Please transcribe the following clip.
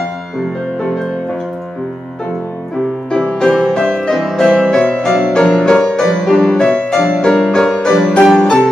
(no speech)